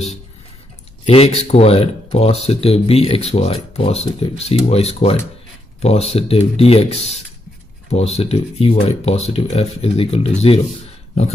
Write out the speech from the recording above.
Ax squared positive bxy positive cy squared positive dx positive ey positive f is equal to 0. Now